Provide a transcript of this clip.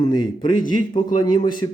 Прийдіть, поклонімося.